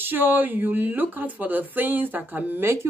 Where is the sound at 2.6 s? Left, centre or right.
Right.